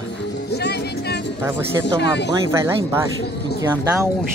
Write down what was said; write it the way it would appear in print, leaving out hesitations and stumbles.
Para você tomar banho, vai lá embaixo. Tem que andar uns